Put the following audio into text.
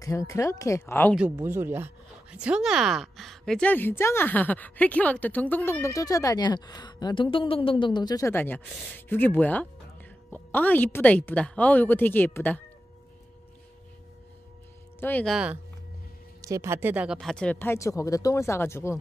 그냥 그렇게. 아우, 저 뭔 소리야. 정아, 왜 정아, 왜 이렇게 막 동동동동 쫓아다녀. 동동동동동동 쫓아다녀. 이게 뭐야? 아, 이쁘다, 이쁘다. 요거 되게 예쁘다. 정이가 제 밭에다가 밭을 파헤치고 거기다 똥을 싸가지고.